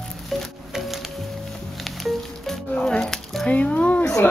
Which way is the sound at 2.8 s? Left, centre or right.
Centre.